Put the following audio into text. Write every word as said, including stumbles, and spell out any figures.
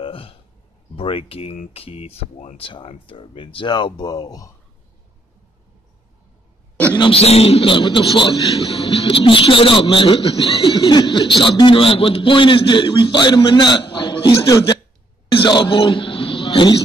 Breaking Keith One Time Thurman's elbow. You know what I'm saying? Like, what the fuck? Just be straight up, man. Stop being around. But the point is that we fight him or not, he's still down his elbow, and he's